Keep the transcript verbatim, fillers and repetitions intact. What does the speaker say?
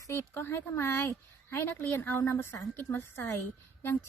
สิบ ก็ให้ทำไม ให้นักเรียนเอานำภาษาอังกฤษมาใส่อย่าง